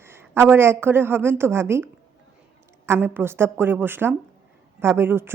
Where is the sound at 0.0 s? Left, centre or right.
Right.